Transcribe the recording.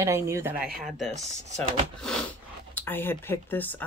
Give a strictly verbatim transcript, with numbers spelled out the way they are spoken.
And I knew that I had this, so I had picked this up.